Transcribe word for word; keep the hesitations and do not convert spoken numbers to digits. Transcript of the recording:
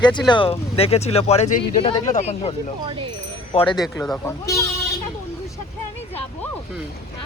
দেখেছিল দেখেছিল পরে যেই ভিডিওটা দেখলো তখন ধরলো, পরে দেখলো তখন। বন্ধুর সাথে আমি যাব। হুম।